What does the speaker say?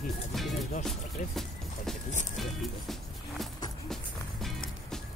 Aquí tienes dos o tres. Joder, tú, aquí dos.